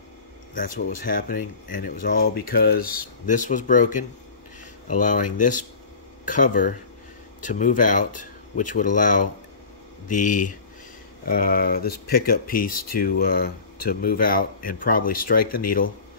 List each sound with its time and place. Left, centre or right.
0.6 s speech: left